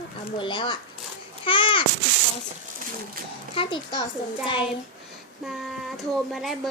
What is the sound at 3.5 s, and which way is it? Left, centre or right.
Speech, left.